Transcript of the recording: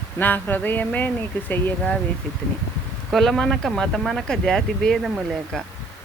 నా హృదయమే నీకు శయ్యగా వేసితిని. కులమనక మతమనక జాతి భేదము లేక.